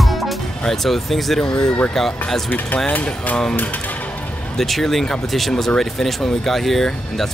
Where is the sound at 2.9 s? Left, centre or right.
Left.